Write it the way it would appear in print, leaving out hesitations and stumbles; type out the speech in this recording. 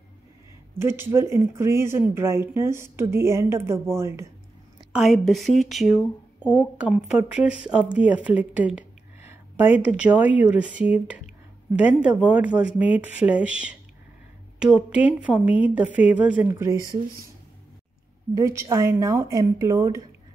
which will increase in brightness to the end of the world. I beseech you, O Comfortress of the afflicted, by the joy you received when the Word was made flesh, to obtain for me the favors and graces which I now implored.